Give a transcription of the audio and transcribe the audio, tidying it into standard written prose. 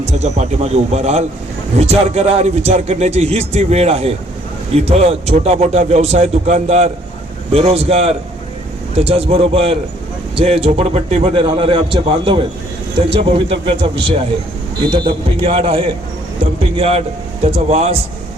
माणसाच्या पाठीमागे उभा राहाल. विचार करा आणि विचार करण्याची हीच ती वेळ आहे. इथं छोटा मोठा व्यवसाय, दुकानदार, बेरोजगार, त्याच्याचबरोबर जे झोपडपट्टीमध्ये राहणारे आमचे बांधव आहेत, त्यांच्या भवितव्याचा विषय आहे. इथं डम्पिंग यार्ड आहे. डम्पिंग यार्ड, त्याचा वास.